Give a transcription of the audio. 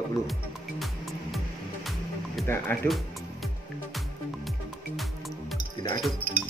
Kita aduk. Kita aduk.